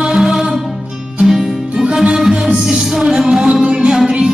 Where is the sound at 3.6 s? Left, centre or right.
Right.